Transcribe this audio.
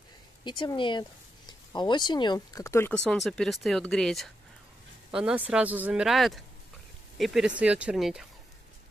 и темнеет. А осенью, как только солнце перестает греть, она сразу замирает и перестает чернеть.